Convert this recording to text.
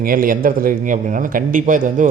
இல்லை எந்த இடத்துல இருக்கீங்க அப்படின்னாலும் கண்டிப்பாக இது வந்து.